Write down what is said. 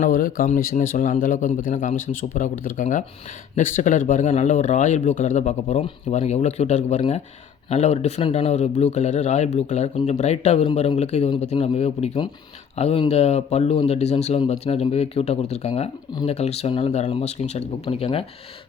ஒரு காம்பினேஷனே சொல்லலாம். அந்தளவுக்கு வந்து பார்த்திங்கன்னா காம்பினேஷன் சூப்பராக கொடுத்துருக்காங்க. நெக்ஸ்ட் கலர் பாருங்கள், நல்ல ஒரு Royal blue colour தான் பார்க்க போகிறோம். பாருங்கள், எவ்வளோ க்யூட்டாக இருக்குது பாருங்கள். நல்ல ஒரு டிஃப்ரெண்ட்டான ஒரு blue colour, royal blue colour. கொஞ்சம் பிரைட்டாக விரும்புகிறவங்களுக்கு இது வந்து பார்த்திங்கன்னா ரொம்பவே பிடிக்கும். அதுவும் இந்த பல்லு, இந்த டிசைன்ஸ்லாம் வந்து பார்த்திங்கன்னா ரொம்பவே க்யூட்டாக கொடுத்துருக்காங்க. இந்த கலர்ஸ் வேணாலும் தாராளமாக ஸ்க்ரீன்ஷாட் புக் பண்ணிக்கோங்க.